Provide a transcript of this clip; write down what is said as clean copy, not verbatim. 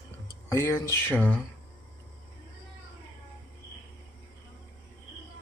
Ayan siya.